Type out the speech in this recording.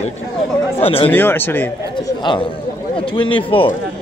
28. 24.